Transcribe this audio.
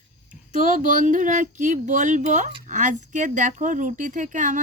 তো বন্ধুরা কি বলবো, আজকে দেখো রুটি থেকে আমার।